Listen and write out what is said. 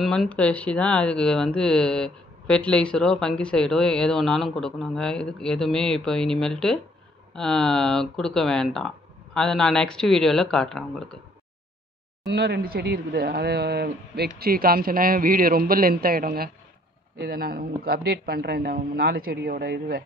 Month கழிச்சு தான் அதுக்கு வந்து ஃபெர்டிலைசரோ ஃபங்கிசைடோ எது வேணாலும் கொடுக்கணுங்க. இதுக்கு எதுவுமே இப்போ இனிமேல்ட்டு கொடுக்க வேண்டாம். அதை நான் நெக்ஸ்ட் வீடியோவில் காட்டுறேன் உங்களுக்கு. இன்னும் 2 செடி இருக்குது, அதை வச்சு காமிச்சேன்னா வீடியோ ரொம்ப லென்த் ஆகிடுங்க. இதை நான் உங்களுக்கு அப்டேட் பண்ணுறேன் இந்த 4 செடியோட இதுவை.